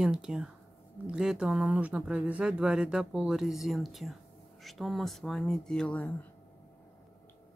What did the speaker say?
Для этого нам нужно провязать 2 ряда полурезинки. Что мы с вами делаем?